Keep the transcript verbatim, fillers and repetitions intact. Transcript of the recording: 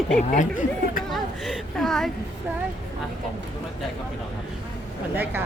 ตาย ได้ได้ อ่ะขอบคุณทุกกำลังใจครับพี่น้องครับ บรรยากาศ